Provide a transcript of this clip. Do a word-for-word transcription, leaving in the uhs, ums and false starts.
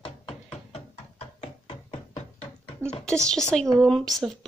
There's just like lumps of